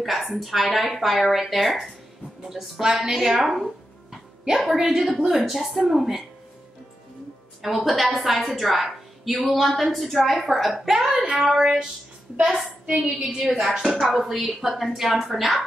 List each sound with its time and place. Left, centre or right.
0.0 s a woman's voice: centre
7.6 s a woman's voice: centre
10.9 s a woman's voice: centre